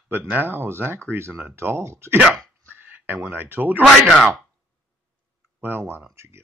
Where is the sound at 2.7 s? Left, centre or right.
Right.